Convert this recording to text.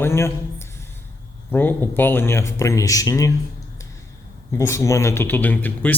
Про опалення в приміщенні. Був у мене тут один підписник.